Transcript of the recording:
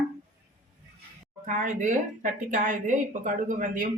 காயுது, சட்டி காயுது. இப்போ கடுகு வெந்தயம்.